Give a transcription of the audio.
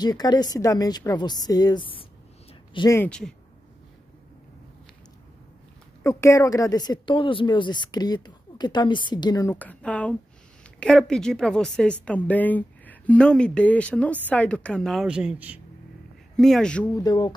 Encarecidamente para vocês. Gente, eu quero agradecer todos os meus inscritos, o que tá me seguindo no canal. Quero pedir para vocês também, não me deixa, não sai do canal, gente. Me ajuda, eu